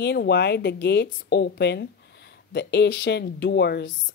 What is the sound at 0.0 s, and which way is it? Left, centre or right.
A woman's voice, left.